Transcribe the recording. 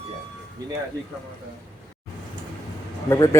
Mini aji kamata. Nagpipila.